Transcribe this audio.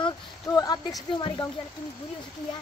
तो आप देख सकते हो हमारे गांव की हालत कितनी बुरी हो चुकी है।